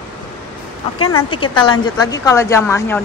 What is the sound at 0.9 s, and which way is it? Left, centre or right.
Speech, left.